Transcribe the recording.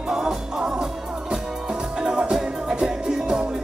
And now I can't keep holding.